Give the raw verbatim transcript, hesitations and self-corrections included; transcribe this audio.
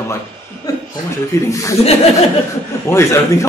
I'm like, how much are you feeding? Why is everything?